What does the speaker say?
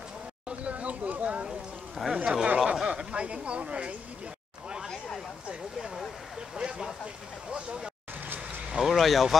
睇做落。唔係影我屋企呢邊。好啦，又翻。